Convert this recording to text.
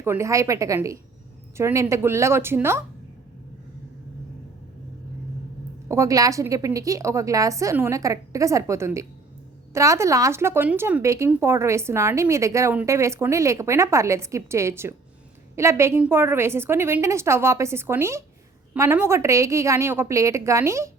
High పెట్టకండి. చూడండి ఎంత గుల్లగా వచ్చిందో. ఒక గ్లాస్ శనగపిండికి ఒక గ్లాసు నూనె కరెక్ట్గా సరిపోతుంది. తర్వాత లాస్ట్లో కొంచెం బేకింగ్ పౌడర్ వేస్తున్నా అండి. మీ దగ్గర ఉంటే వేసుకోండి, లేకపోయినా పర్లేదు, స్కిప్ చేయొచ్చు. ఇలా బేకింగ్ పౌడర్ వేసేసుకొని వెంటనే స్టవ్ ఆపేసేసుకొని మనం ఒక ట్రేకి కానీ ఒక ప్లేట్కి కానీ.